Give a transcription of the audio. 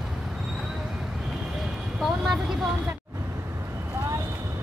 पवन माझं की पवन.